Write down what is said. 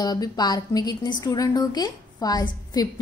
अभी पार्क में कितने स्टूडेंट हो गए? 5.